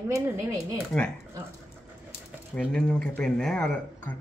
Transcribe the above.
වෙන්න නෙමෙයි නේ? නෑ. ඔව්. වෙන්න වෙන්නම කැපෙන්නේ නෑ. අර.